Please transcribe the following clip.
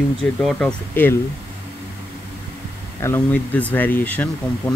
Uj dot of L along with this variation component.